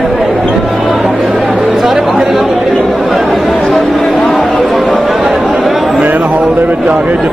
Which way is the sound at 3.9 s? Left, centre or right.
Centre.